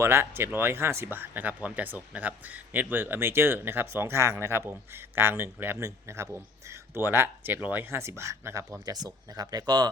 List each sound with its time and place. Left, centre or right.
0.0 s speech: right
8.9 s speech: right